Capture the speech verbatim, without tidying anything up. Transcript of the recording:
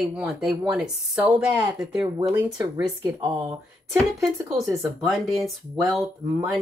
Want. They want it so bad that they're willing to risk it all. Ten of Pentacles is abundance, wealth, money.